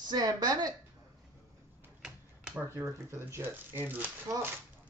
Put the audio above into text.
Sam Bennett. Marquee rookie for the Jets, Andrew Copp.